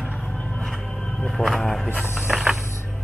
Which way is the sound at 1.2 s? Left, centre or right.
Centre.